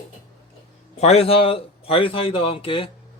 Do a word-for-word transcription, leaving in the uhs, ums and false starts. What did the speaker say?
과일사, 과일 사이다와 함께.